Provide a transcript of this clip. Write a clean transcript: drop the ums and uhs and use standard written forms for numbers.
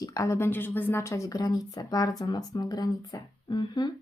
Ale będziesz wyznaczać granice, bardzo mocno granice.